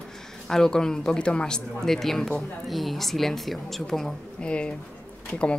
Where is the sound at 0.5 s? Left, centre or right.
Centre.